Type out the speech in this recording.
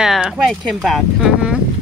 Where I came back.